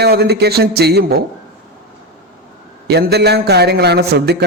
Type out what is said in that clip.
Authentication ചെയ്യുമ്പോൾ എന്തെല്ലാം കാര്യങ്ങളാണ് ശ്രദ്ധിക്കേണ്ടത്?